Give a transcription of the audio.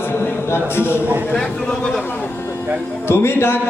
তুমি ডাক।